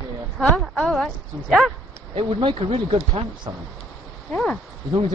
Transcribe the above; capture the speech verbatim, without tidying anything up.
Huh? All right. Yeah. It would make a really good campsite. Yeah. As long as.